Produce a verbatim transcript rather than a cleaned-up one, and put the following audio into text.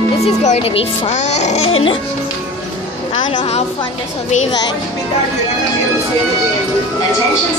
This is going to be fun. I don't know how fun this will be, but... Attention.